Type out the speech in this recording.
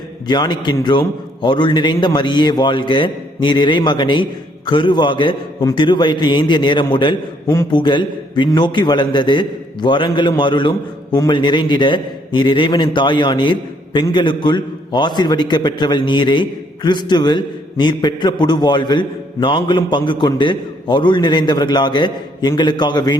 தியானிக்கின்றோம். அருள் நிறைந்த மரியே வாழ்க. நீர் இறைமகனை கருவாக உம் திருவயிற்றில் ஏந்திய நேரம் முதல் உம் புகழ் விண்ணோக்கி வளர்ந்தது. வரங்களும் அருளும் உம்மில் நிறைந்திட நீர் இறைவனின் தாயானீர். பெண்களுக்குள் ஆசீர்வதிக்க பெற்றவள் நீரே. கிறிஸ்துவில் நீர் பெற்ற புது வாழ்வில் நாங்களும் பங்கு கொண்டு அருள் நிறைந்தவர்களாக எங்களுக்காக.